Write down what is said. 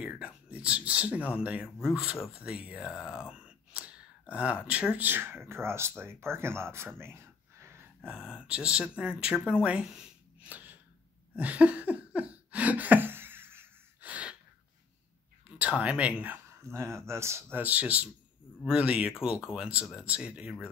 Weird. It's sitting on the roof of the church across the parking lot from me. Just sitting there chirping away. Timing. That's just really a cool coincidence. It really.